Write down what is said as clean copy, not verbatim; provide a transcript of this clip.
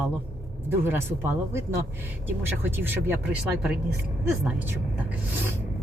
Другий раз упало. Видно, Тімоша хотів, щоб я прийшла і принесла. Не знаю, чому так.